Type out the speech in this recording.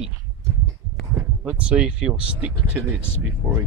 Let's see if he'll stick to this before he